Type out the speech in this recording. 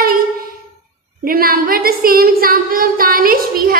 Remember the same example of Danish? We